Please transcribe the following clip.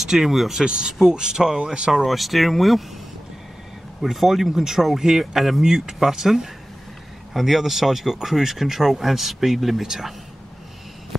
Steering wheel, so it's a sports style SRI steering wheel with volume control here and a mute button. On the other side you've got cruise control and speed limiter.